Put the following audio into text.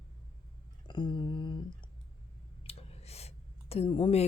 몸에.